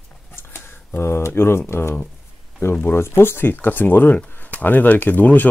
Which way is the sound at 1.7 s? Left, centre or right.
Left.